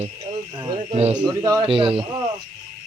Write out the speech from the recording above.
বেশ, ঠিক আছে।